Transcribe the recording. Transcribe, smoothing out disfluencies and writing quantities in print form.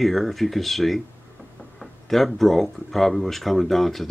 Here, if you can see, that broke, probably was coming down to